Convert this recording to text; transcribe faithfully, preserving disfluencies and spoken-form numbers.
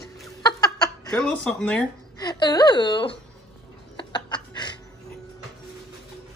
Got a little something there. Ooh.